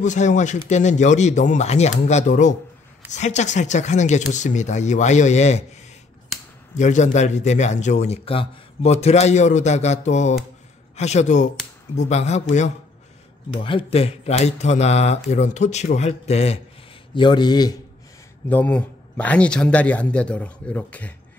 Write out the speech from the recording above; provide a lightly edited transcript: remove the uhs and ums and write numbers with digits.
사용하실 때는 열이 너무 많이 안 가도록 살짝살짝 하는 게 좋습니다. 이 와이어에 열 전달이 되면 안 좋으니까 뭐 드라이어로다가 또 하셔도 무방하고요. 뭐 할 때 라이터나 이런 토치로 할 때 열이 너무 많이 전달이 안 되도록 이렇게.